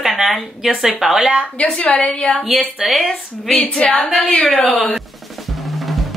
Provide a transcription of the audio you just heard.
Canal. Yo soy Paola. Yo soy Valeria. Y esto es Bicheando Libros.